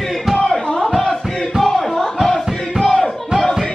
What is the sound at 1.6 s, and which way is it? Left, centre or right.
Crowd, centre.